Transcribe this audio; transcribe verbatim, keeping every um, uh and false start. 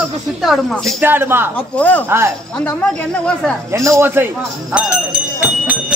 சித்தாடுமா? சித்தாடுமா. அப்போ அந்த அம்மாக்கு என்ன ஓசை? என்ன ஓசை?